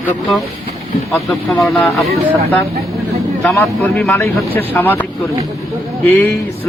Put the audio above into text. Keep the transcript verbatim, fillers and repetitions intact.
অধ্যক্ষ অধ্যক্ষ মাওলানা আব্দুল সাত্তার। জামাত কর্মী মানেই হচ্ছে সামাজিক কর্মী। এই।